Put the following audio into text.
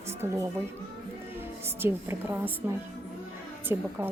Столовий. Стіл прекрасний. Ці бокали.